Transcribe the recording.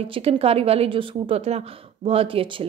चिकनकारी वाले जो सूट होते हैं ना, बहुत ही अच्छे।